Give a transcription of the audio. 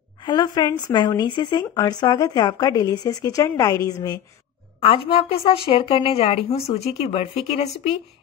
Hello friends, मैं हूं नीसी सिंह और स्वागत है आपका delicious kitchen diaries में। आज मैं आपके साथ शेयर करने जा रही हूँ सूजी की बर्फ़ी की रेसिपी।